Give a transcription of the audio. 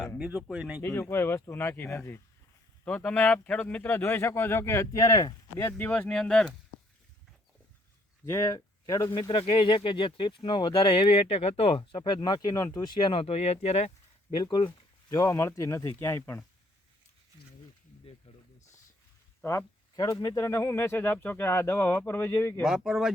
બીજું કોઈ નહીં. બીજું કોઈ વસ્તુ નાખી નથી. તો તમે આપ ખેડૂત મિત્ર જોઈ શકો છો કે અત્યારે 2 જ દિવસની અંદર જે ખેડૂત મિત્ર કહે છે કે જે થ્રિપ્સનો વધારે હેવી એટેક હતો, સફેદ માખીનો અને તુસિયાનો, તો એ અત્યારે બિલકુલ જોવા મળતી નથી ક્યાંય પણ. તો આપ ખેડૂત મિત્રને શું મેસેજ આપશો કે આ દવા વાપરવી જેવી કે? વાપરવા.